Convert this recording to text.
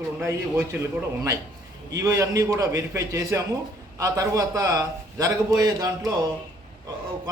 ఉన్నాయి, ఓచర్లు కూడా ఉన్నాయి. ఇవి అన్నీ కూడా వెరిఫై చేశాము. ఆ తర్వాత జరగబోయే దాంట్లో.